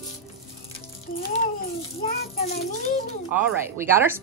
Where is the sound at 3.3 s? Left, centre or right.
Centre.